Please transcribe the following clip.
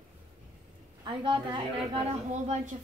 I got that, and I got a whole bunch of.